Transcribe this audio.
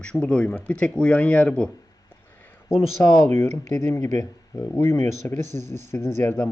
Bu da uymuyor. Bir tek uyan yer bu. Onu sağa alıyorum. Dediğim gibi uymuyorsa bile siz istediğiniz yerden.